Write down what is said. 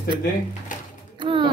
Yesterday.